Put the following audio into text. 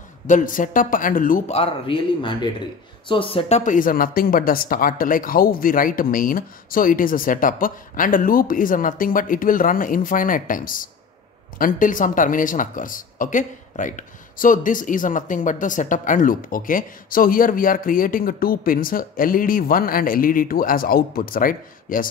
The setup and loop are really mandatory. So setup is a nothing but the start, like how we write main. So it is a setup, and a loop is a nothing but it will run infinite times until some termination occurs. Okay, right. So this is a nothing but the setup and loop. Okay, so here we are creating two pins, LED1 and LED2 as outputs, right? Yes.